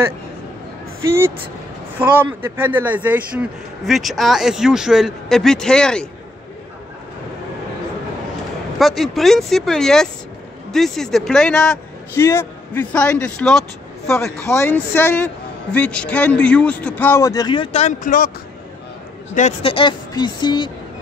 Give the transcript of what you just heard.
Feet from the panelization, which are as usual a bit hairy. But in principle, yes, this is the planar. Here we find a slot for a coin cell, which can be used to power the real-time clock. That's the FPC.